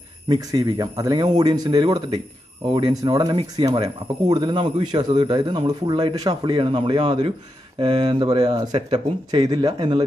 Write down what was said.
Mix ചെയ്യിപ്പിക്കാം. അതല്ലെങ്കിൽ ഓഡിയൻസിന്റെ കയ്യിൽ കൊടുത്തിട്ടേ ഓഡിയൻസിനോട് തന്നെ മിക്സ് ചെയ്യാൻ പറയാം. അപ്പോൾ കൂടുതലും നമുക്ക് വിശ്വാസത കിട്ടും. അതായത് നമ്മൾ ഫുള്ളായിട്ട് ഷഫിൾ ചെയ്യണം, നമ്മൾ യാതൊരു എന്താ പറയുക സെറ്റപ്പും ചെയ്തില്ല എന്നുള്ള.